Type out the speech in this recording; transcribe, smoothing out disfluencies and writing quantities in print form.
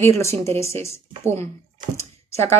Los intereses. ¡Pum! Se acaba.